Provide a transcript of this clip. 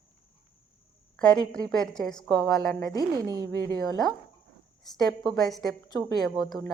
Curry prepare చేసుకోవాలన్నది నేను ఈ వీడియోలో step by step చూపించబోతున్నాను.